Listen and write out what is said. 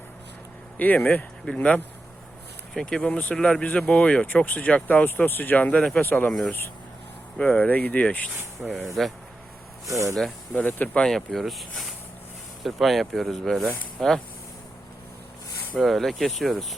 İyi mi? Bilmem. Çünkü bu mısırlar bizi boğuyor. Çok sıcakta, Ağustos sıcağında nefes alamıyoruz. Böyle gidiyor işte. Böyle. Böyle. Böyle tırpan yapıyoruz. Tırpan yapıyoruz böyle. Ha? Böyle kesiyoruz.